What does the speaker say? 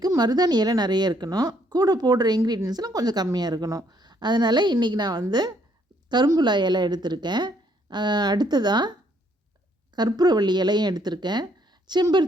மருதாணி இலை நிறைய இருக்கணும், கூட போடுற இன்க்ரீடியன்ஸ்லாம் கொஞ்சம் கம்மியாக இருக்கணும். அதனால் இன்றைக்கி நான் வந்து கரும்புலா இலை எடுத்திருக்கேன். அடுத்ததாக கற்பூரவள்ளி இலையும் எடுத்திருக்கேன்.